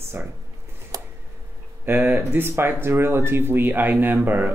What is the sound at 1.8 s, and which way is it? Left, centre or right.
Speech, right.